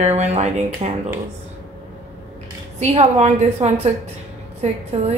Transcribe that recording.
When lighting candles. See how long this one took to lit?